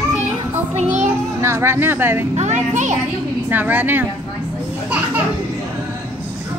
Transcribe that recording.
Can you open it? Not right now, baby. I want to see it. Not right now.